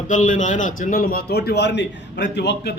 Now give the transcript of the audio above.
పెద్దల్ని నాయన, చిన్నలు, మా తోటి వారిని ప్రతి ఒక్క.